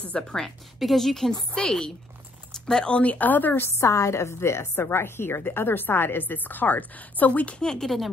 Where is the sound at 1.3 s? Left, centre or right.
Left.